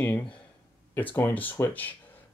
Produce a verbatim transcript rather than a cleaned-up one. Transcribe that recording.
It's going to switch.